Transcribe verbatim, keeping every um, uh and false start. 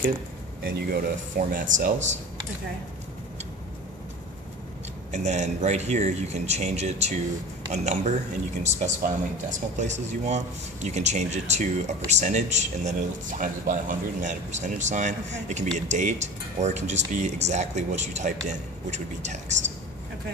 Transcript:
It and you go to format cells. Okay. And then right here, you can change it to a number, and you can specify how many decimal places you want. You can change it to a percentage, and then it'll times it by a hundred and add a percentage sign. Okay. It can be a date, or it can just be exactly what you typed in, which would be text. Okay.